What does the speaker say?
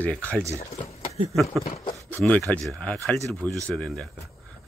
칼질. 분노의 칼질. 아, 칼질을 보여줬어야 되는데 아까.